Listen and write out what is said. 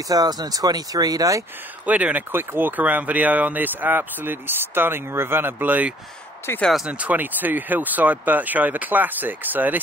2023 day. We're doing a quick walk around video on this absolutely stunning Ravenna Blue 2022 Hillside Birchover Classic. So this